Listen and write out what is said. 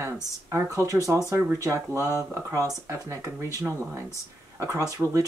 Our cultures also reject love across ethnic and regional lines, across religious.